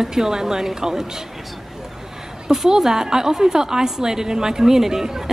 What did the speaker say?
Pureland Learning College. Before that, I often felt isolated in my community,